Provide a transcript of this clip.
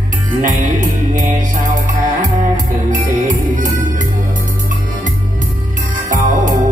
Này nghe sao khác từ trên đường tàu.